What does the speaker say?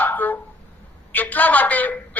એટલા માટે.